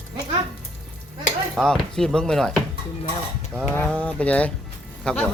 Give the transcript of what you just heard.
เอาซีมเบิ่งไปหน่อย ชิมแล้ว เป็นไงครับบ่?